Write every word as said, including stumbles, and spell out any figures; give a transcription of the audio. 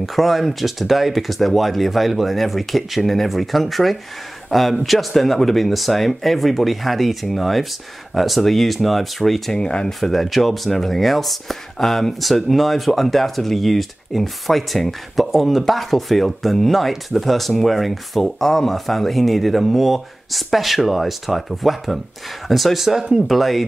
Crime just today, because they're widely available in every kitchen in every country. Um, just then that would have been the same. Everybody had eating knives, uh, so they used knives for eating and for their jobs and everything else. Um, so knives were undoubtedly used in fighting, but on the battlefield, the knight, the person wearing full armour, found that he needed a more specialised type of weapon. And so certain blades